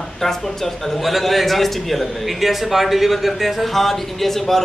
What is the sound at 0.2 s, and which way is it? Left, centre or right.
A man's voice, centre.